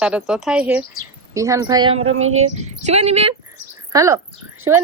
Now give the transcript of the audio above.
તારે તો થાય છે. વિહાનભાઈ આમ રમી છે. શિવાની બેન, હાલો શિવાની.